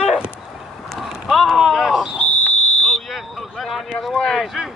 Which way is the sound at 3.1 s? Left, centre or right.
Centre.